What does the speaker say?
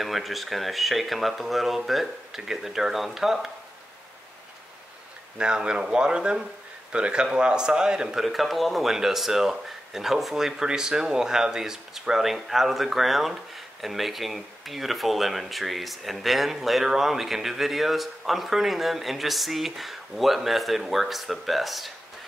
And we're just going to shake them up a little bit to get the dirt on top. Now I'm going to water them, put a couple outside and put a couple on the windowsill. And hopefully pretty soon we'll have these sprouting out of the ground and making beautiful lemon trees. And then later on we can do videos on pruning them and just see what method works the best.